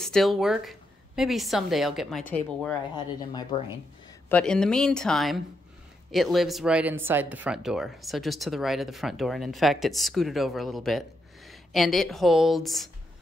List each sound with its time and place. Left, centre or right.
0.0 s speech: centre
3.2 s speech: centre
4.3 s speech: centre